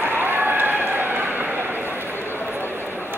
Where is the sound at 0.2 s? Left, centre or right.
Right.